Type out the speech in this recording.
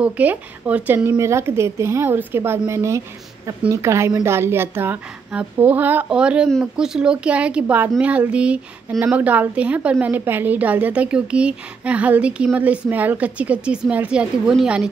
के और चन्नी में रख देते हैं। और उसके बाद मैंने अपनी कढ़ाई में डाल लिया था पोहा। और कुछ लोग क्या है कि बाद में हल्दी नमक डालते हैं, पर मैंने पहले ही डाल दिया था क्योंकि हल्दी की मतलब स्मेल, कच्ची कच्ची स्मेल से आती वो नहीं आनी।